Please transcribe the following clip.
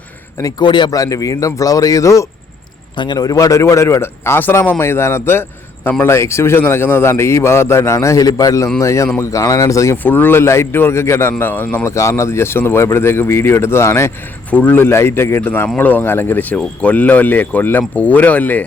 നിക്കോഡിയ plant വീണ്ടും flower ചെയ്തു. അങ്ങനെ ഒരുപാട് ഒരുപാട് ഒരുപാട്. ആശ്രാമ മൈതാനത്ത് നമ്മളെ എക്സിബിഷൻ നടക്കുന്നതാണ്ട് ഈ ഭാഗത്തായിട്ടാണ്. ഹെലിപ്പാഡിൽ നിന്ന് കഴിഞ്ഞാൽ നമുക്ക് കാണാനായിട്ട് സാധിക്കും. ഫുള്ള് ലൈറ്റ് വർക്കൊക്കെ ആയിട്ടാണ് നമ്മൾ കാറിനകത്ത് ജസ്റ്റ് ഒന്ന് പോയപ്പോഴത്തേക്ക് വീഡിയോ എടുത്തതാണ്. ഫുള്ള് ലൈറ്റൊക്കെ ഇട്ട് നമ്മളും അങ്ങ് അലങ്കരിച്ചു. കൊല്ലമല്ലേ, കൊല്ലം പൂരമല്ലേ.